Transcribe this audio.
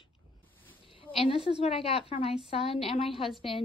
And this is what I got for my son and my husband.